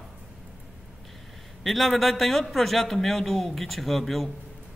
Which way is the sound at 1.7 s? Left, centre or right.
Centre.